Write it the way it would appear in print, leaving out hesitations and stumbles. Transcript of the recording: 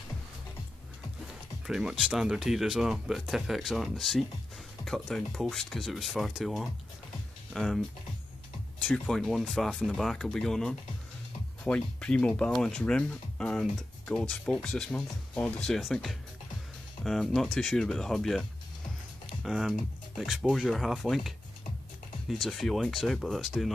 Pretty much standard here as well, bit of Tipp-Ex art in the seat. Cut down post because it was far too long. 2.1 Pfaff in the back will be going on. White Primo Balance rim and gold spokes this month. Odyssey, I think. Not too sure about the hub yet. Exposure half link. Needs a few links out, but that's doing